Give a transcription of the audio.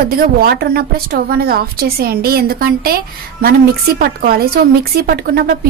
కొద్దిగా వాటర్ ఉన్నప్పుడే స్టవ్ అనేది ఆఫ్ చేసేయండి, ఎందుకంటే మనం మిక్సీ పట్టుకోవాలి. సో మిక్సీ పట్టుకున్నప్పుడు.